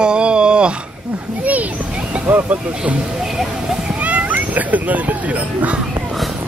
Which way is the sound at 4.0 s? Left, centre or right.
Right.